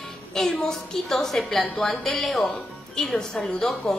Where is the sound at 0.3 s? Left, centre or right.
Centre.